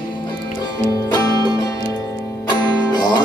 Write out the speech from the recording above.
(no speech)